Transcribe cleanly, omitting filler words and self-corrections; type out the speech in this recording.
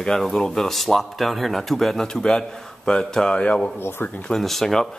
I got a little bit of slop down here. Not too bad, not too bad. But yeah, we'll freaking clean this thing up.